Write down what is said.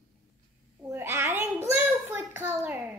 We're adding blue food color.